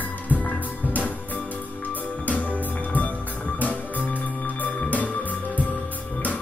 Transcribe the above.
(no speech)